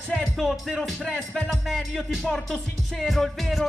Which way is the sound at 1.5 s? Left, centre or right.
Centre.